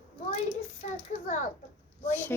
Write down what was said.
Böyle bir sakız aldım. Böyle bir